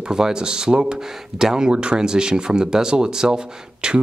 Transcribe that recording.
Provides a slope downward transition from the bezel itself to